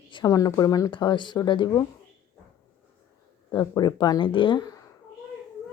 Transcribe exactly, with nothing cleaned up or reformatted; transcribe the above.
সামান্য পরিমাণ খাওয়ার সোডা দিব, তারপরে পানি দিয়ে।